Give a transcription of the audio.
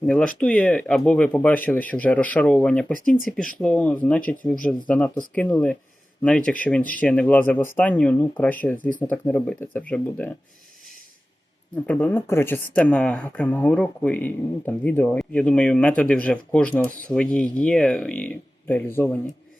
Не влаштує, або ви побачили, що вже розшаровування по стінці пішло, значить, ви вже занадто скинули. Навіть якщо він ще не влазив в останню, ну, краще, звісно, так не робити. Це вже буде проблема. Ну, коротше, це тема окремого уроку і, ну, там, відео. Я думаю, методи вже в кожного свої є і реалізовані.